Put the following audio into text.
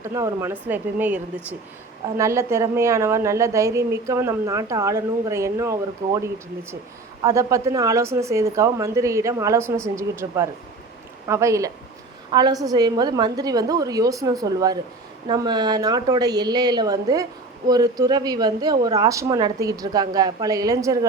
மட்டும்தான் அவர் மனசில் எப்பயுமே இருந்துச்சு. நல்ல திறமையானவன், நல்ல தைரியம் மிக்கவன் நம் நாட்டை ஆளணுங்கிற எண்ணம் அவருக்கு ஓடிக்கிட்டு இருந்துச்சு. அதை பற்றின ஆலோசனை செய்யறதுக்காக மந்திரியிடம் ஆலோசனை செஞ்சுக்கிட்டு இருப்பார். அவையில் ஆலோசனை செய்யும்போது மந்திரி வந்து ஒரு யோசனை சொல்லுவார். நம்ம நாட்டோட எல்லையில் வந்து ஒரு துறவி வந்து ஒரு ஆசிரமம் நடத்திக்கிட்டு இருக்காங்க. பல இளைஞர்கள்.